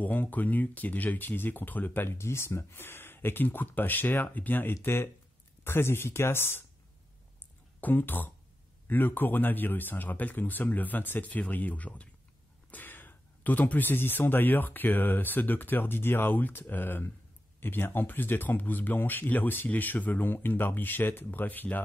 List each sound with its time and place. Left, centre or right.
0.0 s speech: left
2.0 s speech: left
4.8 s speech: left
7.8 s speech: left